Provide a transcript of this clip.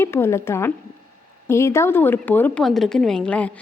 போல தான் ஏதாவது ஒரு பொறுப்பு வந்திருக்குன்னு வைங்களேன்.